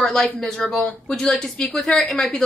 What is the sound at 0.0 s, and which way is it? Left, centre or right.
A woman's voice, centre.